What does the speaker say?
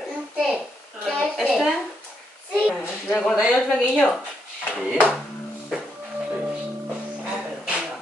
Este. ¿Este? Sí. ¿Le cortáis el flequillo? Sí.